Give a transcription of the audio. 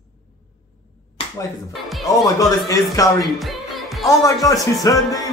Life isn't fair. Oh my god, this is Carrie. Oh my god, she's her new